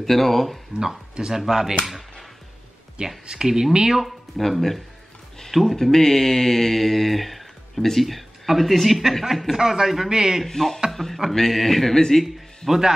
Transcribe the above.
Te no? No, ti serve la penna. Yeah, scrivi il mio. Vabbè. Tu? E per me sì. Ah, per te sì. Pensavo, sai, per me no. Per me sì. Votate.